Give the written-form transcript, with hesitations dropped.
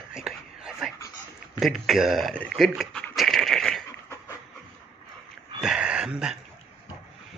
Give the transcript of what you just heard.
High five. Good girl, good. Bam bam.